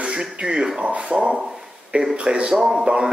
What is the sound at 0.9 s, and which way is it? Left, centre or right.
Speech, right.